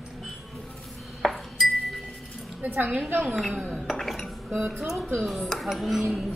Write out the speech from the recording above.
근데 장윤정은 그 트로트 가수님.